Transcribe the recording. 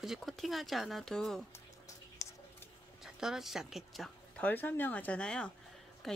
굳이 코팅하지 않아도 잘 떨어지지 않겠죠. 덜 선명하잖아요. 그러니까.